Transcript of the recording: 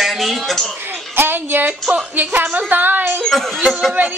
And your camera's dying. You already.